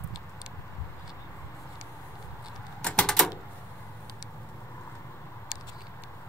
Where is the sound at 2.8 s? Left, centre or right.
Centre.